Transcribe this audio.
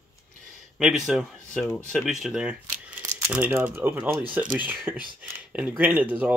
Maybe so. So, set booster there. And you know, I've opened all these set boosters. And granted, there's all